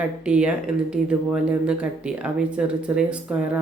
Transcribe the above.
Cut ചെയ്യുക. എന്നിട്ട് ഇതുപോലെ ഒന്ന് കട്ട് ചെയ്യുക. അപ്പോൾ ഈ ചെറിയ ചെറിയ സ്ക്വയർ.